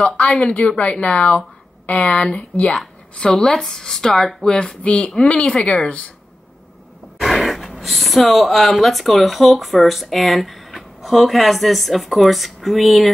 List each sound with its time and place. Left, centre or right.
0.0 s speech: left
7.2 s speech: centre